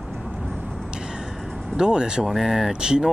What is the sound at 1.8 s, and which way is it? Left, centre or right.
Speech, centre.